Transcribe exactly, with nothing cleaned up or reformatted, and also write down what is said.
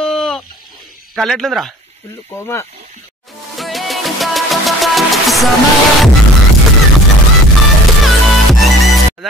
కళ్ళు ఎట్లుందిరా? Full coma.